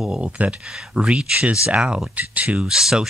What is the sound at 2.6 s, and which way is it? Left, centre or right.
Speech, centre.